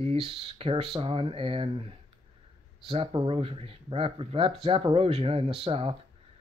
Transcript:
East, Kherson and Zaporozhye in the south.